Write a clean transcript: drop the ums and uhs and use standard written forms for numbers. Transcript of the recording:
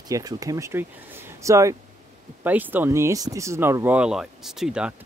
The actual chemistry. So based on this, this is not a rhyolite. It's too dark to